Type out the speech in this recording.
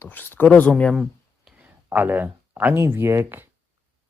To wszystko rozumiem, ale ani wiek,